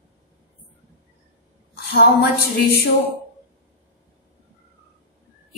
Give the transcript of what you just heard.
How much ratio?